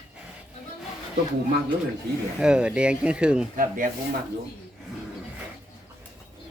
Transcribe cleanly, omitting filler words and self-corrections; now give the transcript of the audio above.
ตัวผู้มักอยู่เป็นสีแดง เออ แดงจึ่งขึ่ง ครับ แดงผมมักอยู่